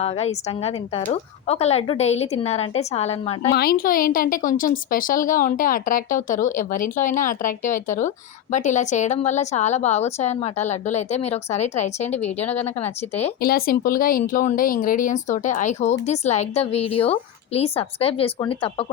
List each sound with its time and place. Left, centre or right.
0.0 s speech: left
3.5 s a woman's voice: left
13.4 s speech: left; by 18.9 s centre